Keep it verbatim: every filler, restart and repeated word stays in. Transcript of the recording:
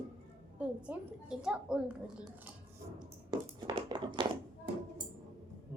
এই যে এটা উল্টো দিক।